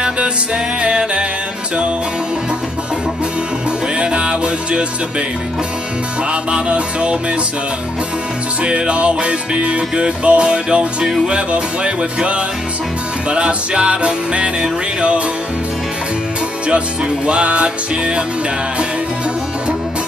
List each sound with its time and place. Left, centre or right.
0.8 s music: right
4.1 s music: right
6.5 s music: right
8.6 s music: right
13.3 s music: right
17.3 s music: right